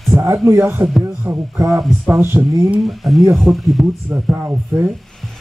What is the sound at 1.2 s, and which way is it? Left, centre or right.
Speech, right.